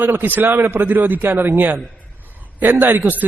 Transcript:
ആളുകൾക്ക് ഇസ്ലാമിനെ പ്രതിരോധിക്കാൻ ഇറങ്ങിയാൽ എന്തായിരിക്കും സ്ഥിതി?